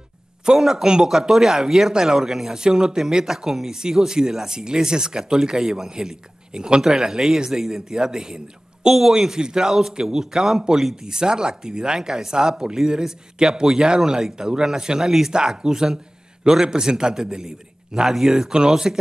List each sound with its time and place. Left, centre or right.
0.5 s speech: centre